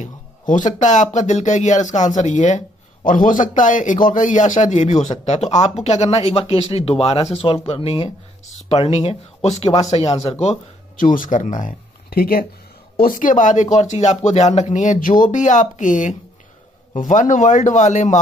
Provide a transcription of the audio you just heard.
हो सकता है आपका दिल कहे कि यार इसका आंसर ये है, और हो सकता है एक और कहे यार शायद ये भी हो सकता है। तो आपको क्या करना है, एक बार केस स्टडी दोबारा से सॉल्व करनी है, पढ़नी है, उसके बाद सही आंसर को चूज करना है, ठीक है। उसके बाद एक और चीज आपको ध्यान रखनी है, जो भी आपके वन वर्ड वाले।